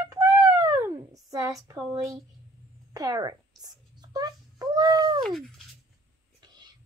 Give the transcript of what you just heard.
Bloom, says Polly Parrot. Squeak bloom.